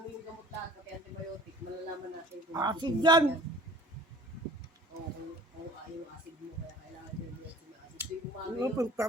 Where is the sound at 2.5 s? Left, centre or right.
Centre.